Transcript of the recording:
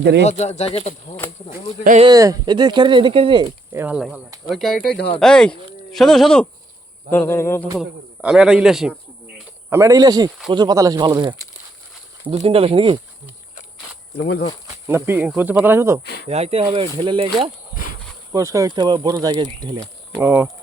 রে। জায়গাটা ধর না। এই এই, এদিকে কে রে, এদিকে রে, এ ভালো লাগে। ওই গাড়িটাই ধর। এই সাধু সাধু, ধরো ধরো ধরো ধরো ধরো। আমি একটা ইলিশি, আমি একটা ইলিশি কচুর পাতা লাসি ভালো দেখে, দু তিনটা লাসি নাকি? ধর। না, কচুর পাতা লাগবে তো। যাইতে হবে ঢেলে লেগে পরিষ্কার করতে হবে বড় জায়গায় ঢেলে। ও।